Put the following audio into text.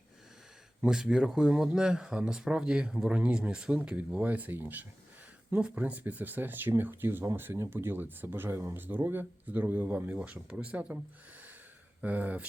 Ми собі рахуємо одне, а насправді в організмі свинки відбувається інше. Ну, в принципі, це все, з чим я хотів з вами сьогодні поділитися. Бажаю вам здоров'я, здоров'я вам і вашим поросятам.